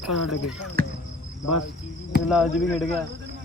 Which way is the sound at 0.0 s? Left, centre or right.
Centre.